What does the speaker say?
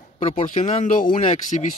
Proporcionando una exhibición.